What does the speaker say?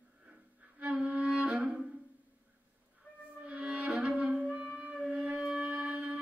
(no speech)